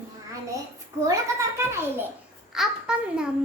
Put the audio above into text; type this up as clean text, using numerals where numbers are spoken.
ഞാൻ സ്കൂളൊക്കെ തുറക്കാനായില്ലേ, അപ്പം.